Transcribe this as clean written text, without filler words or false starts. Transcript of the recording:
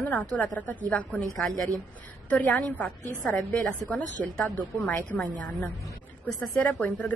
Abbandonato la trattativa con il Cagliari. Torriani infatti sarebbe la seconda scelta dopo Mike Maignan. Questa sera poi in programma.